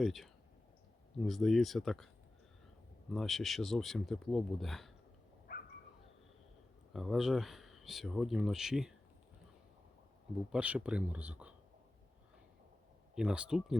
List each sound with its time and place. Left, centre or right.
0.0 s speech: centre
3.1 s speech: centre
5.5 s dog: left
6.9 s speech: centre
10.5 s speech: centre
13.1 s speech: centre